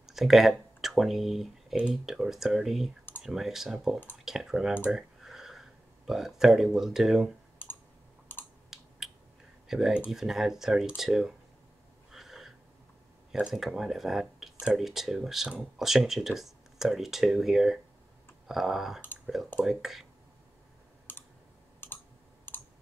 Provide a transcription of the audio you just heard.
I think I had 28 or 30 in my example. I can't remember, but 30 will do. Maybe I even had 32. Yeah, I think I might have had 32, so I'll change it to 32 here real quick.